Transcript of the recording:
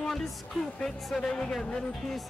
Want to scoop it so that you get little pieces.